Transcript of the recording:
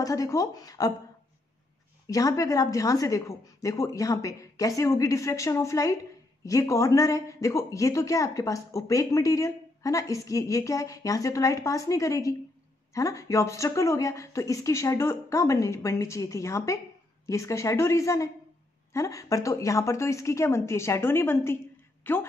था देखो, अब यहाँ पे अगर आप ध्यान से देखो, देखो यहाँ पे कैसे होगी diffraction of light, ये कॉर्नर है, देखो ये तो क्या है आपके पास ओपेक मटेरियल है ना, इसकी ये क्या है, यहाँ से तो लाइट पास नहीं करेगी, है ना, ये ऑब्स्ट्रकल हो गया, तो इसकी शेडो कहाँ बननी चाहिए थी, यहाँ पे, ये इसका शेडो रीजन है, है ना, पर तो यहाँ पर तो इसकी क्या बनती है, शेडो नहीं बनती, क्यों?